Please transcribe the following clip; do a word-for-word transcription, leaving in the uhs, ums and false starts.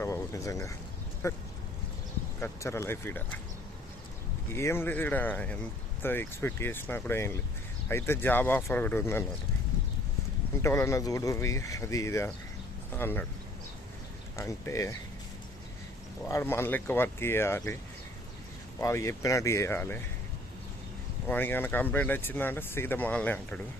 బాబు నిజంగా కచ్చర లైఫ్ ఈడ. ఏం లేదు ఈడ, ఎంత ఎక్స్పెక్ట్ చేసినా కూడా ఏం లేదు. అయితే జాబ్ ఆఫర్ ఒకటి ఉందన్నట్టు. అంటే వాళ్ళన్నా చూడుర్రి అది ఇది అన్నాడు. అంటే వాడు మన లెక్క వర్క్ చేయాలి, వాడు చెప్పినట్టు చేయాలి. వానికి ఏమైనా కంప్లైంట్ వచ్చిందంటే సీదా మనల్ని అంటాడు.